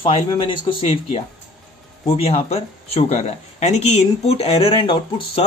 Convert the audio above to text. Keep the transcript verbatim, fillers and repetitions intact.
File में मैंने इसको सेव किया वो भी यहाँ पर शो कर रहा है। यानी कि input, error and output सब।